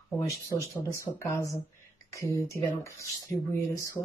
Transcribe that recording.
Ou as pessoas estão na sua casa que tiveram que redistribuir a sua.